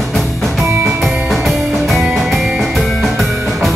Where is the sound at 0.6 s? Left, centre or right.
Right.